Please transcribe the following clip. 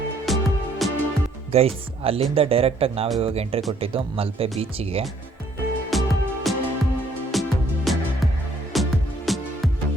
Guys, ಅಲ್ಲಿಂದ ಡೈರೆಕ್ಟಾಗಿ ನಾವಿವಾಗ ಎಂಟ್ರಿ ಕೊಟ್ಟಿದ್ದು ಮಲ್ಪೆ ಬೀಚಿಗೆ.